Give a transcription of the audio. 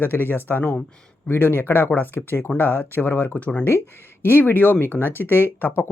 తెలియజేస్తాను. వీడియోని ఎక్కడా కూడా స్కిప్ చేయకుండా చివరి వరకు చూడండి. ఈ వీడియో మీకు నచ్చితే తప్పకుండా.